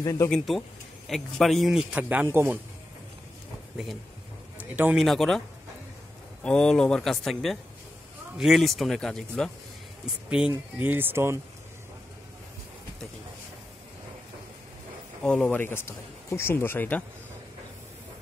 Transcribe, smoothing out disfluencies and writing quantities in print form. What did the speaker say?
ডিজাইনটাও কিন্তু একবার ইউনিক থাকবে, আনকমন। দেখেন এটাও মিনা করা, অল ওভার কাজ থাকবে, রিয়েল স্টোনের কাজ এগুলো, spring real stone. দেখেন অল ওভার এই কাজটা থাকবে, খুব সুন্দর শাড়িটা।